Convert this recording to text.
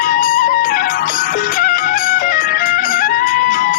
(no speech)